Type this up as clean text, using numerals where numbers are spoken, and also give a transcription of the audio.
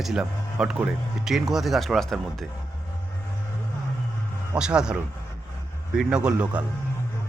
গেছিলাম হট করে যে ট্রেন কোথা থেকে আসলো রাস্তার মধ্যে। অসাধারণ বীরনগর লোকাল।